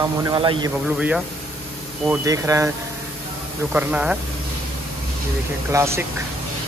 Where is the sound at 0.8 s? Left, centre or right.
Centre.